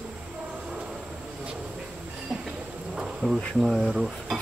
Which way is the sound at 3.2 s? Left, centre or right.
Left.